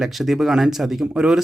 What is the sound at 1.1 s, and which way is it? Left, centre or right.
Speech, right.